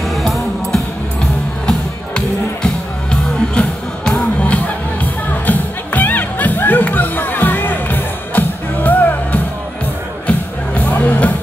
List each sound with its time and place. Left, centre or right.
0.1 s music: centre; by 11.3 s left